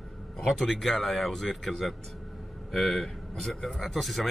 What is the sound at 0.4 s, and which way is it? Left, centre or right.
Speech, centre.